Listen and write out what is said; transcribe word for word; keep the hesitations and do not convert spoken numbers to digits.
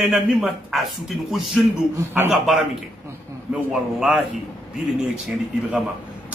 Na min ma a soutenu ko jeune don, a bɛ ka baara min kɛ. Mais wallahi, bi de ne ye tiɲɛ di I B K ma.